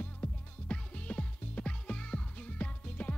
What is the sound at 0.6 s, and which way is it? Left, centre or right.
Music, left.